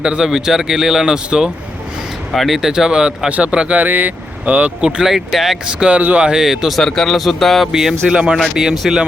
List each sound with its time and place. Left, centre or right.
0.0 s speech: centre
2.3 s speech: centre
2.6 s speech: centre
3.2 s speech: right
3.8 s speech: right
5.0 s speech: centre
5.9 s speech: right
6.1 s speech: centre
6.8 s speech: centre
7.7 s speech: centre